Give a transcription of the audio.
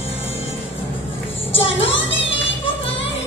चलो दिल्ली।